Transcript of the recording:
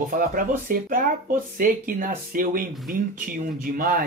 Vou falar para você que nasceu em 21 de maio.